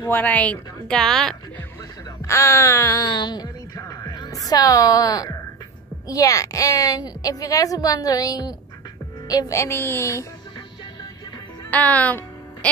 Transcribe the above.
What I got. So yeah, and if you guys are wondering if any